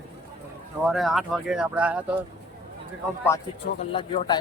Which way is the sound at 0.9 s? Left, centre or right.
Centre.